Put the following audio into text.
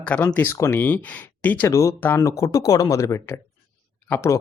కర్రను తీసుకొని టీచరు తాను కొట్టుకోవడం మొదలుపెట్టాడు. అప్పుడు.